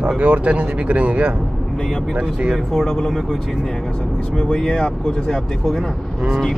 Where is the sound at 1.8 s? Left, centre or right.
Centre.